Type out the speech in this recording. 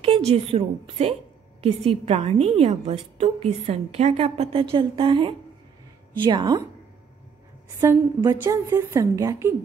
कि जिस रूप से किसी प्राणी या वस्तु की संख्या का पता चलता है या वचन से संज्ञा की।